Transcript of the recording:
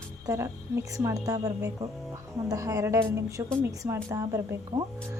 ಥರ ಮಿಕ್ಸ್ ಮಾಡ್ತಾ ಬರಬೇಕು. ಒಂದು ಎರಡೆರಡು ನಿಮಿಷಕ್ಕೂ ಮಿಕ್ಸ್ ಮಾಡ್ತಾ ಬರಬೇಕು.